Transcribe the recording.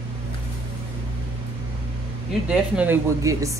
You definitely will get to